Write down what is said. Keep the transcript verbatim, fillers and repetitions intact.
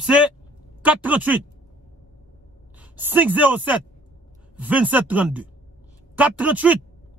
C'est quatre trente-huit cinq zéro sept vingt-sept trente-deux. quatre trente-huit.